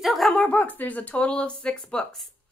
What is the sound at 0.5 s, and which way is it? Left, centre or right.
A woman's voice, left.